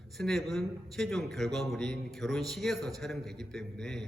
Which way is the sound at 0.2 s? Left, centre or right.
Centre.